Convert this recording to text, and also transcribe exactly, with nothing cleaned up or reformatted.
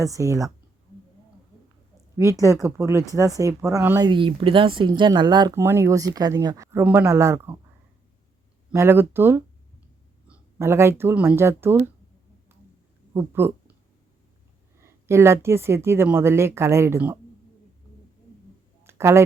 செய்யலாம். வீட்டில் இருக்க பொருள் வச்சு தான் செய்ய போகிறோம். ஆனால் இது இப்படி தான் செஞ்சால் நல்லா இருக்குமான்னு யோசிக்காதீங்க, ரொம்ப நல்லாயிருக்கும். மிளகுத்தூள், மிளகாய்த்தூள், மஞ்சாத்தூள், உப்பு எல்லாத்தையும் சேர்த்து இதை முதல்ல கலரிடுங்க. கலரி.